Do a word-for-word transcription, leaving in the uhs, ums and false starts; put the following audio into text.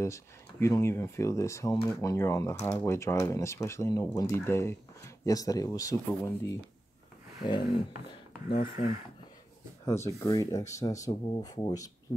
You don't even feel this helmet when you're on the highway driving, especially in a windy day. Yesterday it was super windy and nothing. Has a great accessible for.